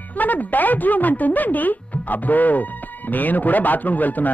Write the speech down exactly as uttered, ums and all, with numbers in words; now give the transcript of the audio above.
మన బెడ్రూమ్ అంత ఉందండి. అబ్బో, నేను కూడా బాత్రూమ్కి వెళ్తున్నాను.